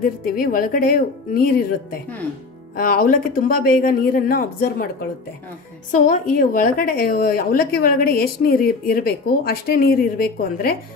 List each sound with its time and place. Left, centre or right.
0.0 s a woman's voice: left
5.9 s a woman's voice: left